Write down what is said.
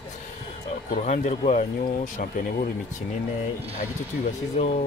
Ku ruhande rwanyu, shampiyona ibura imikino 4, nta gitutu bibashyizeho?